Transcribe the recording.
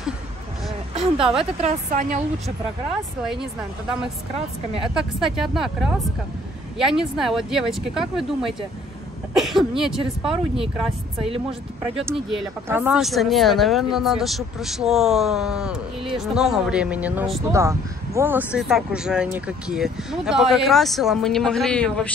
Да, в этот раз Аня лучше прокрасила, я не знаю, тогда мы с красками. Это, кстати, одна краска. Я не знаю, вот, девочки, как вы думаете, мне через пару дней краситься или, может, пройдет неделя, покраситься еще А Настя, не, раз в этот цвет? наверное, надо, чтобы прошло Или чтоб оно много времени. Ну, прошло? Куда? Волосы и так уже никакие. Я пока Ну да, я их красила, мы не могли подровняла. Вообще.